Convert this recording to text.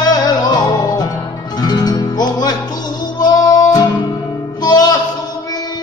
Como estuvo toda su vida.